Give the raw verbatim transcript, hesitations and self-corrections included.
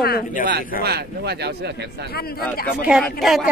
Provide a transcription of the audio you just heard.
นึกว่านึกว่านึกว่าจะเอาเสื้อแขนสั้น ท่านท่านจะเอา แค่แค่